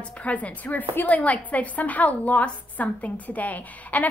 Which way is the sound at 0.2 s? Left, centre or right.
Left.